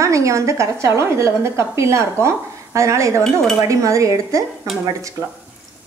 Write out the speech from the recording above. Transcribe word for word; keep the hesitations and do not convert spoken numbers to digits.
நீங்கள் வந்து கரைச்சாலும் இதில் வந்து கப்பிலாம் இருக்கும். அதனால் இதை வந்து ஒரு வடி மாதிரி எடுத்து நம்ம வடிச்சுக்கலாம்.